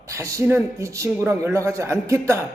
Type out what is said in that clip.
다시는 이 친구랑 연락하지 않겠다.